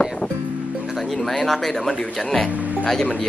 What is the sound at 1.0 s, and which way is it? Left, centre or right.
Speech, centre.